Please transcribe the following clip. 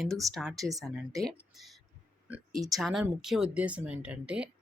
ఎందుకు స్టార్ట్ చేశానంటే, ఈ ఛానల్ ముఖ్య ఉద్దేశం ఏంటంటే,